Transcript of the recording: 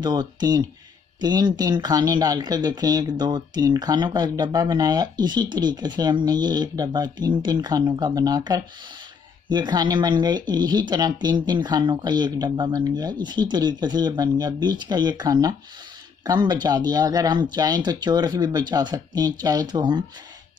2 3 3 3 खाने डालकर देखें, 1 2 3 खानों का एक डब्बा बनाया। इसी तरीके से हमने ये एक डब्बा 3 3 खानों का बनाकर ये खाने बन गए। इसी तरह 3 3 खानों का ये एक डब्बा बन गया। इसी तरीके से ये बन गया। बीच का ये खाना कम बचा दिया। अगर हम चाहें तो चौरस भी बचा सकते हैं, चाहे तो हम।